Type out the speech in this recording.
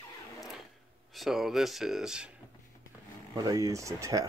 So this is what I use to test.